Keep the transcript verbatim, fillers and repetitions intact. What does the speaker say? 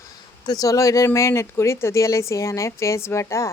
তো চলো, এটার ম্যারিনেট করি। তো দিয়ে লাইছি এখানে পেঁয়াজ বাটা।